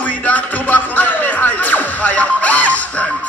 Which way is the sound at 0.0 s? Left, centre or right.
Left.